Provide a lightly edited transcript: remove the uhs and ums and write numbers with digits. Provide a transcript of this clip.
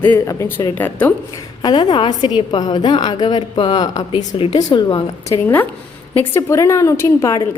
அப்படின்னு சொல்லிட்டு அர்த்தம். அதாவது ஆசிரியப்பாவை தான் அகவற்பா அப்படின்னு சொல்லிட்டு சொல்லுவாங்க. சரிங்களா? நெக்ஸ்ட் புறநானூற்றின் பாடல்கள்.